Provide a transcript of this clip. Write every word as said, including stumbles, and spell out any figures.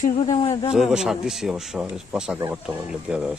জৈব সার দিচ্ছি অবশ্য, পচা গোবর টোবর এগুলো দেওয়া।